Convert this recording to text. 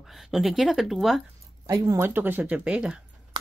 Donde quiera que tú vas, hay un muerto que se te pega.